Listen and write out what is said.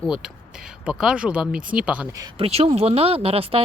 От, покажу вам міцні пагони. Причому вона наростає.